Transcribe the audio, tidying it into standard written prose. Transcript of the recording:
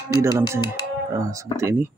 di dalam sini. Seperti ini.